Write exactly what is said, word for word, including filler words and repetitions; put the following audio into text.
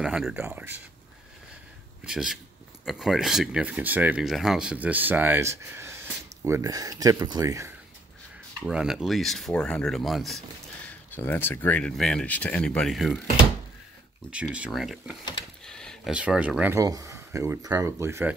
a hundred dollars, which is a quite a significant savings. A house of this size would typically run at least four hundred dollars a month. So that's a great advantage to anybody who would choose to rent it. As far as a rental, it would probably fetch